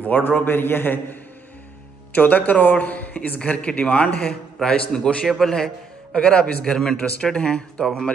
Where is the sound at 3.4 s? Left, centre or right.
Left.